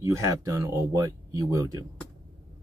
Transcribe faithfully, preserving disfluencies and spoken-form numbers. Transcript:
you have done or what you will do.